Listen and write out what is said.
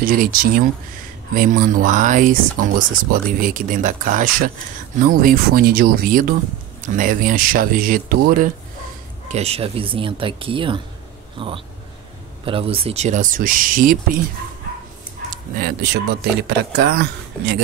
Direitinho, vem manuais, como vocês podem ver aqui dentro da caixa. Não vem fone de ouvido, né? Vem a chave ejetora, que a chavezinha tá aqui, ó, para você tirar seu chip, né? Deixa eu botar ele para cá. Minha.